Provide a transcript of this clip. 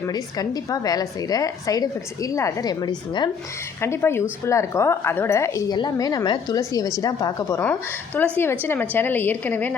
Remedies கண்டிப்பாக வேலை செய்கிற சைடு எஃபெக்ட்ஸ் இல்லாத ரெமடிஸுங்க. கண்டிப்பாக யூஸ்ஃபுல்லாக இருக்கும். அதோட இது எல்லாமே நம்ம துளசியை வச்சு தான் பார்க்க போகிறோம். துளசியை வச்சு நம்ம சேனலில் ஏற்கனவே